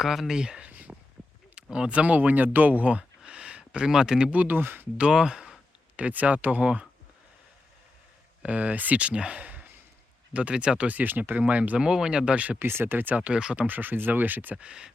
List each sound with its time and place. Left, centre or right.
0.0 s speech: centre
0.7 s a sound: right
1.5 s speech: centre
4.3 s speech: right
4.9 s speech: centre
6.0 s speech: right
8.4 s speech: right
11.8 s speech: centre
12.5 s speech: right; by 13.7 s centre
13.7 s speech: right
14.6 s speech: centre